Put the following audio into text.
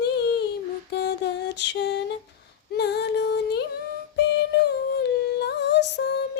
నీ ముఖ దర్శనం నాలో నింపెను ఉల్లాసమే.